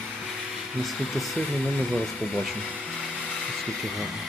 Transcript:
Наскільки сильно, ну ми зараз побачимо. Наскільки гарно.